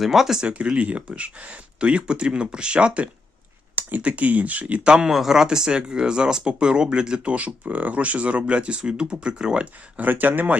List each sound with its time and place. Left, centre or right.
0.0 s speech: centre
0.4 s speech: right
4.6 s speech: right
7.3 s speech: right
10.0 s speech: right